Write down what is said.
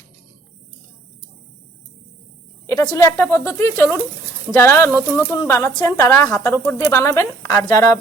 এটা ছিল একটা পদ্ধতি। চলুন, যারা নতুন নতুন বানাচ্ছেন তারা হাতার উপর দিয়ে বানাবেন, আর যারা